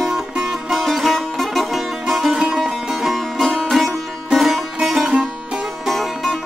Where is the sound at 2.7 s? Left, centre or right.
Centre.